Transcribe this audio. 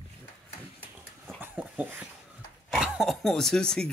Oh, süßi.